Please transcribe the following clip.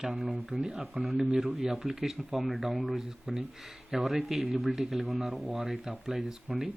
ఛానల్లో ఉంటుంది. అక్కడ నుండి మీరు ఈ అప్లికేషన్ ఫామ్ని డౌన్లోడ్ చేసుకొని ఎవరైతే ఎలిజిబిలిటీ కలిగి ఉన్నారో వారైతే అప్లై చేసుకోండి.